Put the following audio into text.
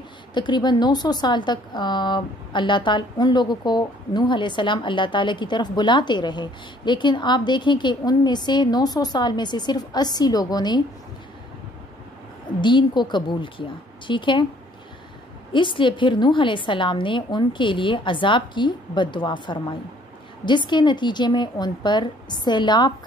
तकरीबन 900 साल तक अल्लाह ताला उन लोगों को, नूह अलैहिस्सलाम अल्लाह ताला की तरफ बुलाते रहे, लेकिन आप देखें कि उनमें से 900 साल में से सिर्फ 80 लोगों ने दीन को कबूल किया, ठीक है। इसलिए फिर नूह अलैहिस्सलाम ने उनके लिए अजाब की बददुआ फरमाई, जिसके नतीजे में उन पर सैलाब।